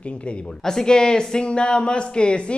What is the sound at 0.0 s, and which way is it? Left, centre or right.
Speech, left.